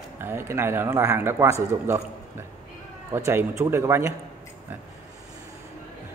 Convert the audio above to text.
Đấy, cái này là nó là hàng đã qua sử dụng rồi. Đây, có chảy một chút đây các bác nhé. Đấy.